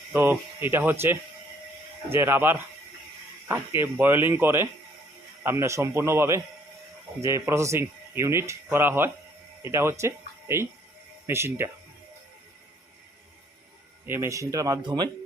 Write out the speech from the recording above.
তো এটা হচ্ছে যে রাবার কাঠকে বয়েলিং করে আপনার সম্পূর্ণভাবে যে প্রসেসিং ইউনিট করা হয়, এটা হচ্ছে এই মেশিনটা। এই মেশিনটার মাধ্যমে।